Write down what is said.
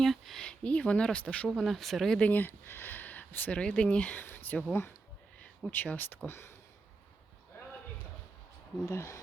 І вона розташована всередині цього участку. Да.